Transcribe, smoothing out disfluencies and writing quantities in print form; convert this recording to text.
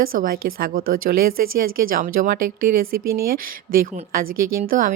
সবাইকে স্বাগত। চলে এসেছি আজকে জমজমাট একটি রেসিপি নিয়ে। দেখুন, আজকে কিন্তু আমি